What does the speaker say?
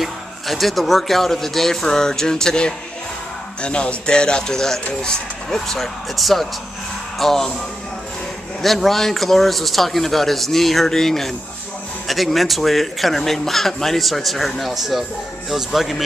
I did the workout of the day for our gym today, and I was dead after that. It was, oops, sorry, it sucked. Then Ryan Caloras was talking about his knee hurting, and I think mentally it kind of made my knee starts to hurt now, so it was bugging me.